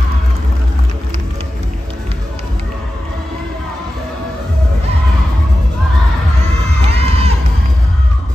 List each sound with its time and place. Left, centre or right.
6.9 s crowd: centre